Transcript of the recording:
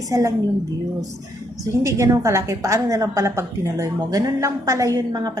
Isa lang yung views. So, hindi ganun kalaki. Paano na lang pala pag tinuloy mo? Ganun lang pala yun, mga.